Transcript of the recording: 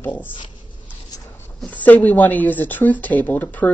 Let's say we want to use a truth table to prove